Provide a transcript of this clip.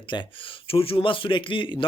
Çocuğuma sürekli